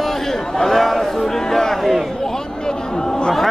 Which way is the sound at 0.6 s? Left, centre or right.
Centre.